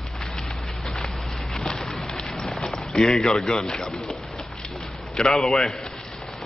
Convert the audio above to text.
He ain't got a gun, Captain. Get out of the way.